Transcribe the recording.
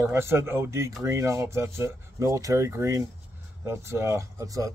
I said OD green. I don't know if that's it. Military green. That's a